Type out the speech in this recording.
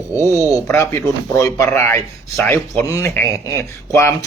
โห พระพิรุณโปรยปราย สายฝนแห่งความ